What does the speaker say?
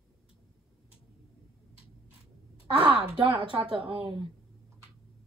Ah, darn, I tried to.